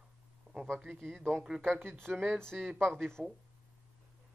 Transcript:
On va cliquer. Donc le calcul de semelle, c'est par défaut.